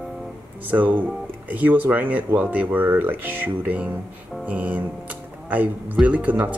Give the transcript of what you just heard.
So he was wearing it while they were like shooting, and I really could not